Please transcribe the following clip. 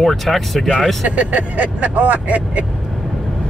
More texted, guys. No.